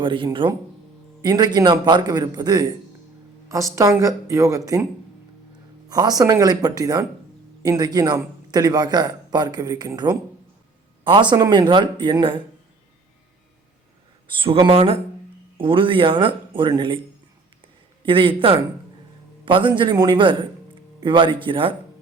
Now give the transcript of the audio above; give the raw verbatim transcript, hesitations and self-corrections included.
வருகின்றோம். இன்றைக்கு நாம் பார்க்கவிருப்பது அஷ்டாங்க யோகத்தின் ஆசனங்களை பற்றி தான் இன்றைக்கு நாம் தெளிவாக பார்க்கவிருக்கின்றோம். ஆசனம் என்றால் என்ன? சுகமான உறுதியான ஒரு நிலை. இதைத்தான் பதஞ்சலி முனிவர் விவாதிக்கிறார்.